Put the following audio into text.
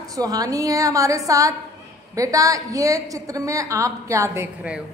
सुहानी है हमारे साथ। बेटा, ये चित्र में आप क्या देख रहे हो?